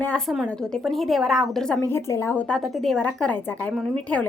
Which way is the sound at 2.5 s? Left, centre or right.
Centre.